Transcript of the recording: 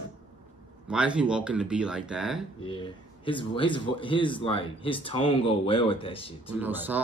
Why is he walking the beat like that? Yeah. His tone go well with that shit too. No, like.